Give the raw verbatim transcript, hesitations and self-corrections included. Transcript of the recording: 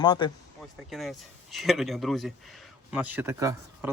Мати. Ось на кінець червня, друзі. У нас ще така.